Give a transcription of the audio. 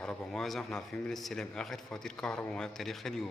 كهرباء مياه زي ما إحنا عارفين بنستلم آخر فواتير كهرباء مياه بتاريخ اليوم.